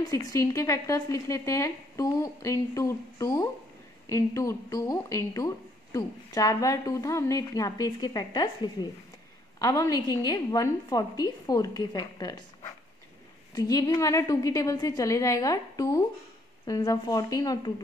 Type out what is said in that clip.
16 के फैक्टर्स लिख लेते हैं। 2 into 2 into 2 into 2, 4 बार 2 था, हमने यहाँ पे इसके फैक्टर्स लिख लिए। अब हम लिखेंगे 144 के फैक्टर्स। तो ये भी हमारा 2 की टेबल से चले जाएगा, 2 14 और 2।